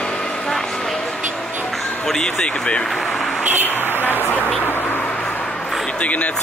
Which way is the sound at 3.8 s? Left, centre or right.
Left.